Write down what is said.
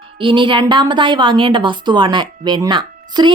ഇനി രണ്ടാമതായി വാങ്ങേണ്ട വസ്തുവാണ് വെണ്ണ. ശ്രീ